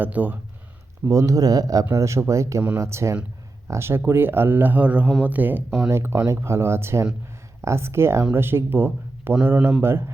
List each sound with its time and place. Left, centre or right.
0.0 s speech: right
1.0 s speech: right
1.9 s speech: right; by 9.7 s centre